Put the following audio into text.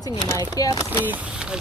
In my KFC.